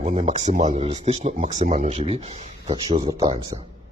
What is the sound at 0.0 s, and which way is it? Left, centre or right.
Speech, right.